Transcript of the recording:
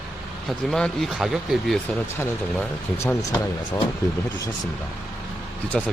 하지만 이 가격 대비해서는 차는 정말 괜찮은 차량이라서 구입을 해주셨습니다. 뒷좌석.